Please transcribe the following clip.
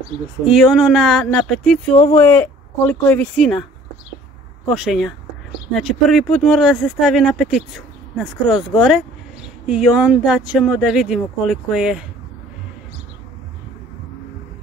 I ono na peticu, ovo je koliko je visina košenja. Znači prvi put mora da se stavi na peticu, na skroz gore, i onda ćemo da vidimo koliko je.